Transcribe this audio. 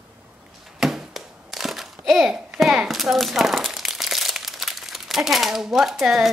Ew, there, that was hot. Okay, what does